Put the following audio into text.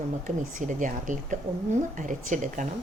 നമുക്ക് മിക്സിയുടെ ജാറിലിട്ട് ഒന്ന് അരച്ചെടുക്കണം.